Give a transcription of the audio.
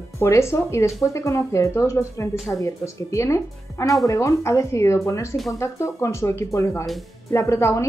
Por eso, y después de conocer todos los frentes abiertos que tiene, Ana Obregón ha decidido ponerse en contacto con su equipo legal. La protagonista